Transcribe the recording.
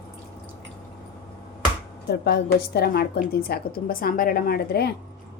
ಸ್ವಲ್ಪ ಗೊಜ್ಜು ಥರ ಮಾಡ್ಕೊತೀನಿ ಸಾಕು. ತುಂಬ ಸಾಂಬಾರೆಲ್ಲ ಮಾಡಿದ್ರೆ.